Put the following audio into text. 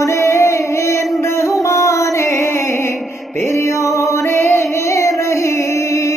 റഹ്മാനേ പെരിയോനേ റഹീമേ.